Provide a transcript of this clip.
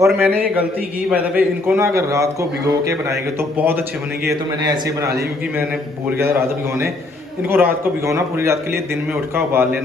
और मैंने ये गलती की bye the way, इनको ना अगर रात को भिगो के बनाएंगे तो बहुत अच्छे बनेंगे। ये तो मैंने ऐसे ही बना ली क्योंकि मैंने भूल गया था रात को भिगोने। इनको रात को भिगोना पूरी रात के लिए, दिन में उठकर उबाल लेना।